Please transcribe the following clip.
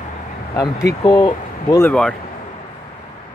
And Pico Boulevard.